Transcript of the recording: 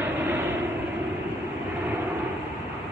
(no speech)